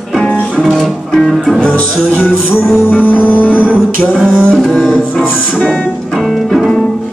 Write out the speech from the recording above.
Ne seriez-vous qu'un rêve fou?